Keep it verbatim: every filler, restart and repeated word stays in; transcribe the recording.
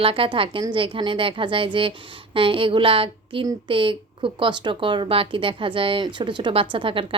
এলাকায় থাকেন যেখানে দেখা যায় যে এগুলা কিনতে খুব কষ্টকর বা কি দেখা যায় ছোট ছোট বাচ্চা থাকার।